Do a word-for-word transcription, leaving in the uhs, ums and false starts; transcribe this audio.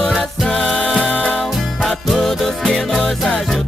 Oração a todos que nos ajudam.